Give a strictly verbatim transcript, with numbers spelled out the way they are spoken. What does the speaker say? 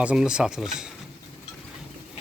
Lazımdır, satılır.